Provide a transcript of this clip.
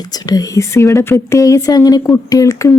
Guys. ഇവിടെ പ്രത്യേകിച്ച് അങ്ങനെ കുട്ടികൾക്ക്.